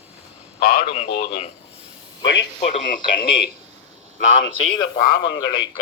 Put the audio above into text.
பாடும்போதும் வெளிப்படும் கண்ணீர் நாம் செய்த பாவங்களை.